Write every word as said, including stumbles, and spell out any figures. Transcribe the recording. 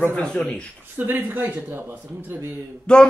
Profesioniști. Și să verific aici treaba asta, nu trebuie. Domnule,